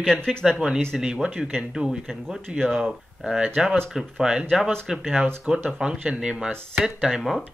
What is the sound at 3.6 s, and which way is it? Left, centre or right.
Speech, centre.